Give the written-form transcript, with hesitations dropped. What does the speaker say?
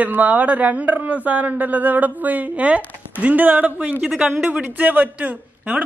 അവിടെ രണ്ടെണ്ണം സാധനം ഉണ്ടല്ലോ, അത് എവിടെ പോയി? ഇതിന്റെ അവിടെ പോയി? എനിക്കിത് കണ്ടുപിടിച്ചേ പറ്റൂ. എവിടെ?